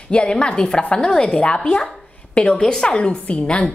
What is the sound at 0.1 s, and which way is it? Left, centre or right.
A woman's voice, left.